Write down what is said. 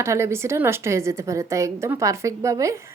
কাঁঠালের বিচিটা নষ্ট হয়ে যেতে পারে। তাই একদম পারফেক্টভাবে।